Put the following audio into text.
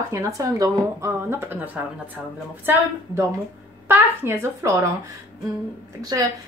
Pachnie na całym domu, na całym domu, w całym domu pachnie Zoflorą. Także.